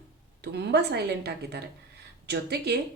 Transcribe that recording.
ತುಂಬ ಸೈಲೆಂಟ್ ಆಗಿದ್ದಾರೆ. ಜೊತೆಗೆ.